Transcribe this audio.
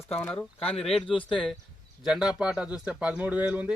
ఉన్నారు. కానీ రేట్ చూస్తే జెండా పాట చూస్తే 13,000 ఉంది.